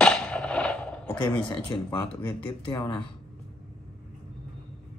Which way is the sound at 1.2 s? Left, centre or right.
Centre.